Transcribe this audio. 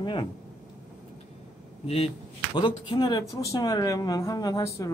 이 burr duct canal의 proximal을 하면 할수록.